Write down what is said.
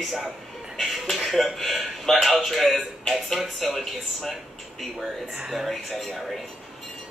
Peace out. My outro is XOXO and kiss my B words. They're already saying that, ready?